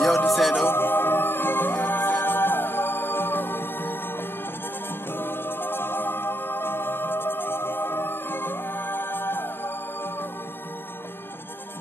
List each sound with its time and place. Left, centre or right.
0.3 s music: centre
0.7 s music: left